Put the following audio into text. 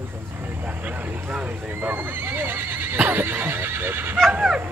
Back around. You can't anything about.